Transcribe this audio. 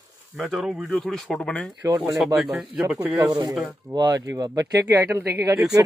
मैं चाह रहा हूँ वीडियो थोड़ी शॉर्ट बने और सब शॉर्ट बने, बस बस सब देखें। ये बच्चे का कुछ कवर हो जाएगा। सूट है, वाह जी वाह, बच्चे की आइटम देखिएगा जी, एक सौ।